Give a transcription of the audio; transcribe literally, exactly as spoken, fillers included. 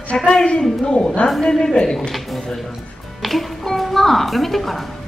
社会人の何年目ぐらいでご結婚されたんですか？結婚は辞めてから。